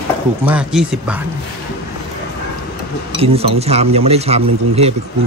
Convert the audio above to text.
ถูกมาก 20 บาท กิน2ชามยังไม่ได้ชามหนึ่งกรุงเทพไปคูณ